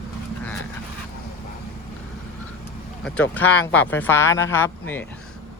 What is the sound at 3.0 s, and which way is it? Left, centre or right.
Speech, centre.